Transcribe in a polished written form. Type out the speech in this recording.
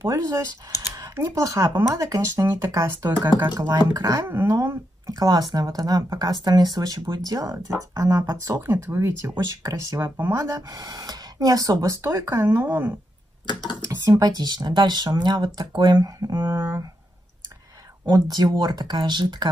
Пользуюсь. Неплохая помада, конечно, не такая стойкая, как Lime Crime, но классная. Вот она, пока остальные свотчи будет делать, она подсохнет. Вы видите, очень красивая помада. Не особо стойкая, но симпатичная. Дальше у меня вот такой от Dior такая жидкая.